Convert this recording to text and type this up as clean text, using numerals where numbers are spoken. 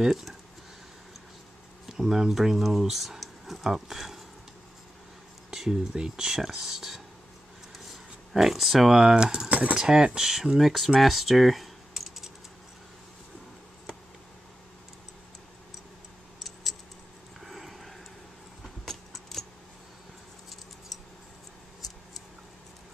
It, and then bring those up to the chest. Alright, so attach Mixmaster.